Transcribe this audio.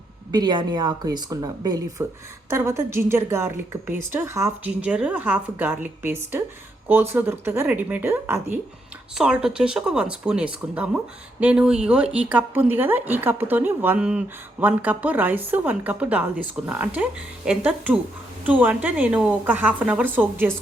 బిర్యానీ ఆకు వేసుకున్న, బేలీఫ్. తర్వాత ginger garlic paste, half ginger half garlic paste, కోల్స్లో దొరుకుతుందిగా readymade అది. సాల్ట్ వచ్చేసి ఒక 1 స్పూన్ వేసుకుందాము. నేను ఇగో ఈ కప్ ఉంది కదా, ఈ కప్పుతోని 1 cup rice 1 cup dal తీసుకున్నా. అంటే ఎంత 2 అంటే నేను ఒక half an hour soak.